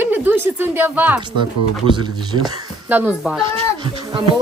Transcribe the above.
Ne duceți undeva. Cristina cu buzele de gen. Dar nu-ți bat. Am.